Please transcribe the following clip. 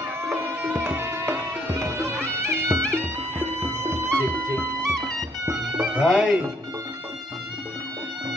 Cek, cek. Baik.